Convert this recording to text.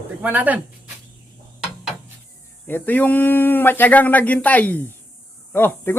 Tikman natin. Ito yung matyagang naghintay. Oh, tikman.